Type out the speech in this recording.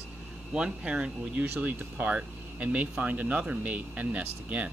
One parent will usually depart and may find another mate and nest again.